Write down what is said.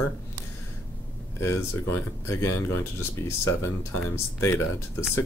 Is again going to just be 7 times theta to the 6.